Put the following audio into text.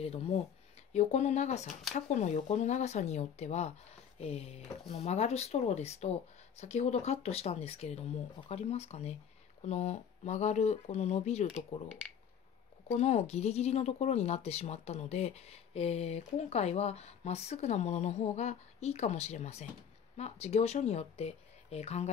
れども、横の長さ、タコの横の長さによっては、この曲がるストローですと、先ほどカットしたんですけれども、分かりますかね。この曲がる、この伸びるところ、ここのギリギリのところになってしまったので、今回はまっすぐなものの方がいいかもしれません。事業所によって、考